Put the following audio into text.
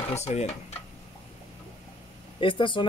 Se viene. Esta zona.